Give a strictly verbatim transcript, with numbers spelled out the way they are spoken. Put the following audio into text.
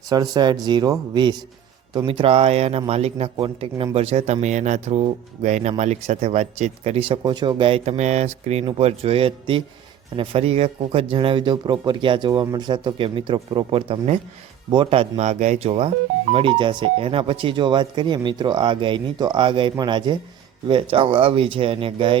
સડસઠ ઝીરો વીસ. તો મિત્રો, આ એના માલિકના કોન્ટેક નંબર છે. તમે એના થ્રુ ગાયના માલિક સાથે વાતચીત કરી શકો છો. ગાય તમે સ્ક્રીન ઉપર જોઈ જ હતી અને ફરી એક વખત જણાવી દઉં, પ્રોપર ક્યાં જોવા મળશે? તો કે મિત્રો, પ્રોપર તમને બોટાદમાં આ ગાય જોવા મળી જશે. એના પછી જો વાત કરીએ મિત્રો આ ગાયની, તો આ ગાય પણ આજે વેચાવા આવી છે અને ગાય.